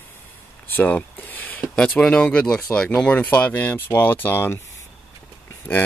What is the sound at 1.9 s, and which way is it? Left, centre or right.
Speech, centre.